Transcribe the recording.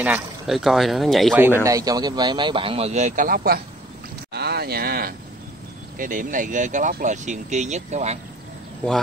Nè. Để coi nó nhảy khu nào. Bên đây cho cái mấy bạn mà ghê cá lóc á. Đó nha. Cái điểm này ghê cá lóc là xiền ki nhất các bạn. Wow.